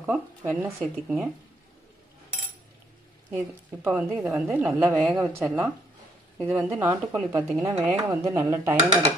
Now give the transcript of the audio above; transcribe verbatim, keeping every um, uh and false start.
வெண்ணெய் சேர்த்திக்கிங்க. இது இப்போ வந்து இதை வந்து நல்லா வேக வச்சிடலாம். இது வந்து நாட்டுக்கோழி பார்த்திங்கன்னா வேக வந்து நல்லா டைம் எடுக்கும்.